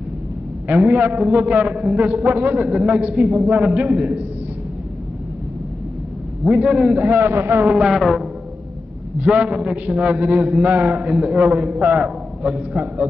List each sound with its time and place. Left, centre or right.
0.7 s a man's voice: right
6.5 s a man's voice: centre
7.0 s a man's voice: right
7.9 s music: centre
9.2 s a man's voice: right